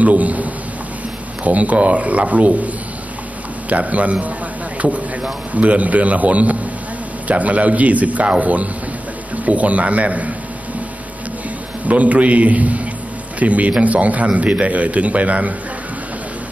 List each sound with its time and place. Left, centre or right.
0.0 s a man's voice: right
5.5 s a man's voice: right
11.8 s a man's voice: right